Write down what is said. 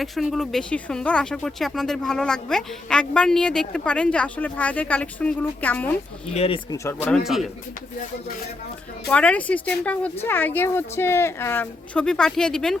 কালেকশনগুলো বেশি সুন্দর। আশা করছি আপনাদের ভালো লাগবে। একবার নিয়ে দেখতে পারেন যে আসলে ভাইয়াদের কালেকশনগুলো কেমন। ক্লিয়ার স্ক্রিনশট পাঠাবেন তাহলে। অর্ডারের সিস্টেমটা হচ্ছে আগে হচ্ছে ছবি পাঠিয়ে দিবেন।